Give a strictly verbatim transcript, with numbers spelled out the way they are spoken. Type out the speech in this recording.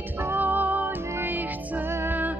Twojej chcę.